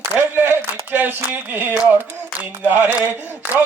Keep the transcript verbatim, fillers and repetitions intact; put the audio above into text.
Evledikçe diyor indare.